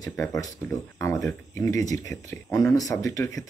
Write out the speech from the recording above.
পেপারসগুলো আমাদের ইংরেজির ক্ষেত্রে। অন্যান্য সাবজেক্টের ক্ষেত্রে।